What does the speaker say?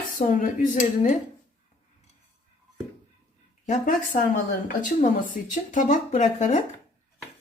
Sonra üzerine yaprak sarmaların açılmaması için tabak bırakarak.